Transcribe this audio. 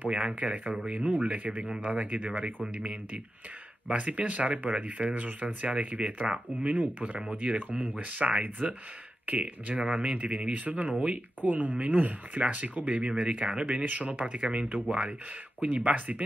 Poi anche alle calorie nulle che vengono date anche dai vari condimenti. Basti pensare poi alla differenza sostanziale che vi è tra un menù, potremmo dire comunque size, che generalmente viene visto da noi, con un menù classico baby americano. Ebbene, sono praticamente uguali. Quindi basti pensare